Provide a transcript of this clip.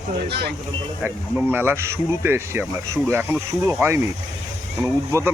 একদম মেলার শুরুতে এসছি আমরা, শুরু এখনো শুরু হয়নি, কোনো উদ্বোধন।